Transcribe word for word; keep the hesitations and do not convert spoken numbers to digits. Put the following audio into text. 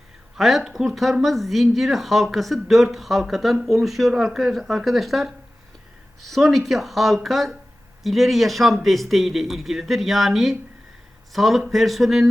Hayat kurtarma zinciri halkası dört halkadan oluşuyor arkadaşlar. Son iki halka ileri yaşam desteği ile ilgilidir. Yani sağlık personelinin